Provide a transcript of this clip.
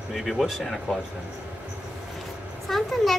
Maybe it was Santa Claus then. Santa.